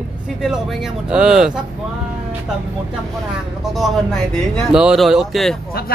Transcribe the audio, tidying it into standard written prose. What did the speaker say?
Xin tiết lộ với anh em một chút, sắp có tầm 100 con hàng nó to to hơn này tí nhá. Rồi rồi, ok.